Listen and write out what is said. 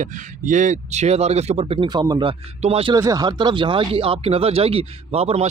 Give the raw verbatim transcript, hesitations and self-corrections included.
ये छः हज़ार के इसके ऊपर पिकनिक फार्म बन रहा है। तो माशाल्लाह से हर तरफ जहाँ की आपकी नज़र जाएगी वहाँ पर।